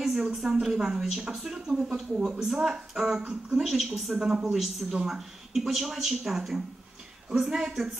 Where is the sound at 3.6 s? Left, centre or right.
Centre.